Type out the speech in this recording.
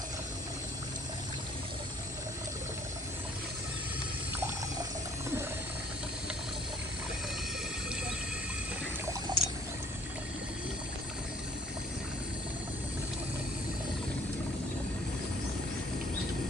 (no speech)